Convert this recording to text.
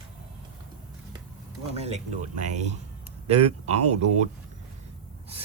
ว่าแม่เหล็กดูดไหม ดึกเอ้าดูด